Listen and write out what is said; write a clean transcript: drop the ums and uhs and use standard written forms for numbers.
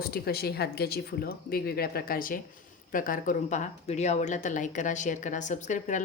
पौष्टिक अशी हादग्याची फुलं वेगवेगळ्या प्रकारचे प्रकार करून पहा. व्हिडिओ आवडला तर लाईक करा, शेअर करा, सबस्क्राईब करा.